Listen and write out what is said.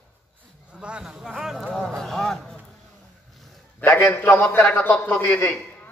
দেখেন চমৎকার একটা তথ্য দিয়ে দেই।